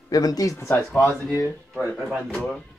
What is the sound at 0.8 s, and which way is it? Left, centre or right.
Speech, centre.